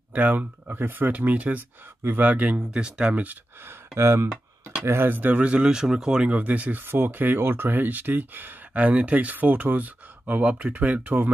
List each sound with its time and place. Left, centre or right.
0.1 s speech: right
3.6 s speech: right; by 6.3 s centre
6.3 s speech: right
6.8 s speech: right